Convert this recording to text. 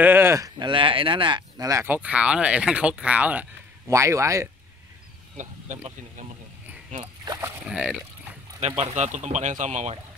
อ นั่นแหละไอ้นั่นน่ะนั่นแหละขาวๆนั่นแหละไอ้นั่นขาวๆน่ะไหวไหว Nah, lempar sini, lempar sini. Nah, lempar satu tempat yang sama, Wai.